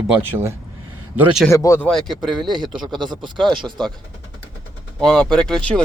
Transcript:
Бачили. До речі, ГБО 2 яке привілегія, то що коли запускаєш ось так, вона переключилась.